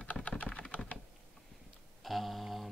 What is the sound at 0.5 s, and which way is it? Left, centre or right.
Computer keyboard, left.